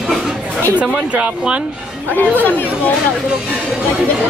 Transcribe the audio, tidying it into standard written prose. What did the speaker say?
Did someone drop one?